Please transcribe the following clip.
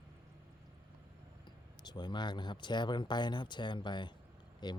สวยมากนะครับ แชร์กันไปนะครับ แชร์กันไป